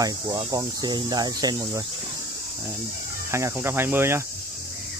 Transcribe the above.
Của con xe Hyundai Accent mọi người, 2020 nhá.